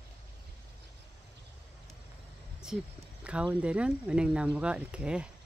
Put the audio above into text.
집 가운데는 은행나무가 이렇게.